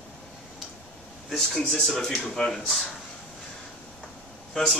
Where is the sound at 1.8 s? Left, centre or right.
Centre.